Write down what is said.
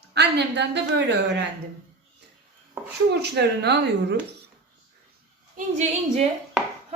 Annemden de böyle öğrendim. Şu uçlarını alıyoruz. İnce ince.